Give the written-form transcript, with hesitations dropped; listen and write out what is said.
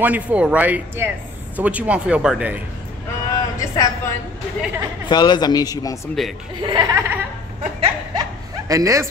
24, right? Yes. So what you want for your birthday? Just have fun. Fellas, I mean she wants some dick. And this